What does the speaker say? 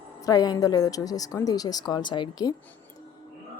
Fry అయిందో లేదో చూసేసుకొని తీసేసుకోవాలి సైడ్కి.